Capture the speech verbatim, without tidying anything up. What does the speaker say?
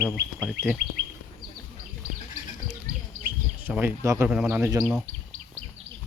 যাবো বাড়িতে। সবাই দোয়া করবেন আমার নানির জন্য।